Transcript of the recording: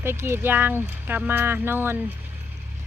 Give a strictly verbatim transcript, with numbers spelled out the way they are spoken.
ไปกรีดยางกลับมานอน